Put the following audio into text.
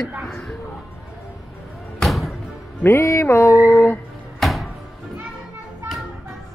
Mimo.